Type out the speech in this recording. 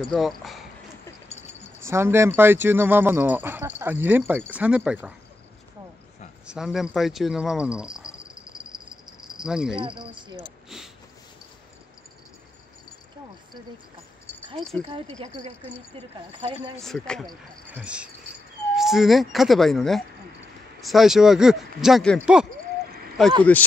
けど、3連敗中のママの、あ、2連敗、3連敗か。3連敗中のママの何がいい？どうしよう。今日も普通でいくか。変えて変えて逆逆にいってるから変えないでいった方がいいか。よし。普通ね、勝てばいいのね。最初はグー、じゃんけんぽん。あいこでしょ。